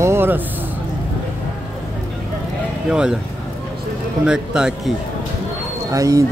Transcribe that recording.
Horas. E olha como é que tá aqui ainda.